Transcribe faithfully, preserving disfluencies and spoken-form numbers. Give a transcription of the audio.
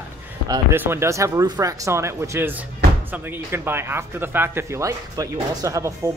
Uh, this one does have roof racks on it, which is something that you can buy after the fact if you like, but you also have a full